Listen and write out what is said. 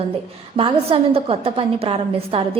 భాగస్వామ్యంతో కొత్త పని ప్రారంభిస్తారు.